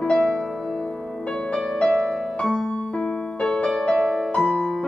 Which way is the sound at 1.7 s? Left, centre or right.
Centre.